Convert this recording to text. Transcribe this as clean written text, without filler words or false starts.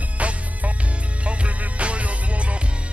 How many players wanna?